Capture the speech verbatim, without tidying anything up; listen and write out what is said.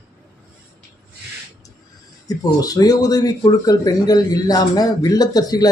இப்போது சுய உதவி குழுக்கள் பெண்கள் இல்லாமல் இல்லத்தரசிகளாக.